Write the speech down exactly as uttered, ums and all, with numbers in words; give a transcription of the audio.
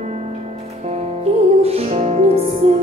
I już nic nie.